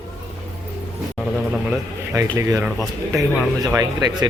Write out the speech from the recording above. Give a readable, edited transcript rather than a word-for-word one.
അവിടെ നമ്മൾ ഫ്ലൈറ്റിലേക്ക് കയറണം. ഫസ്റ്റ് ടൈം ആണെന്ന് വെച്ചാൽ ഭയങ്കര എക്സൈറ്റഡ്.